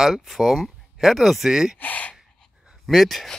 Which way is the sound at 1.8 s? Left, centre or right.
Left.